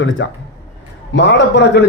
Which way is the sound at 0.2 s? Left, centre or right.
Left.